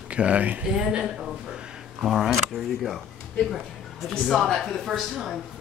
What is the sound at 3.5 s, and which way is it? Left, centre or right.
A woman's voice, centre.